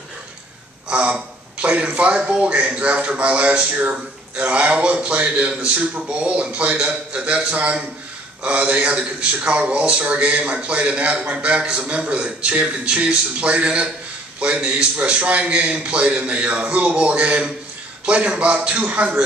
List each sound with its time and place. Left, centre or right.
0.8 s a sound: right
2.0 s a man's voice: right
11.6 s a man's voice: centre
11.9 s a man's voice: right